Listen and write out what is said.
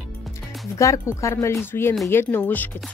W garnku karmelizujemy jedną łyżkę